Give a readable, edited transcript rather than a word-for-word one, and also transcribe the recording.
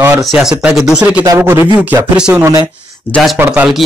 और सियाह सित्ता की दूसरी किताबों को रिव्यू किया, फिर से उन्होंने जांच पड़ताल की।